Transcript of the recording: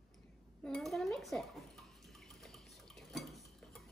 Then I'm gonna mix it.